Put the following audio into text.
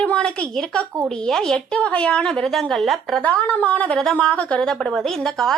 பெருமானுக்கு இருக்கக்கூடிய 8 வகையான விரதங்கள்ல பிரதானமான விரதமாக கருதப்படுவது இந்த.